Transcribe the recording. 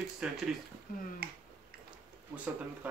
Centuries. Gusa.